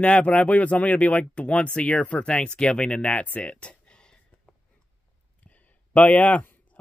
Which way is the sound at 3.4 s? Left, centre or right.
Left.